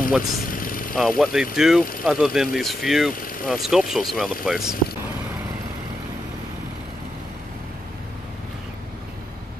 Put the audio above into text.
What they do other than these few sculptures around the place.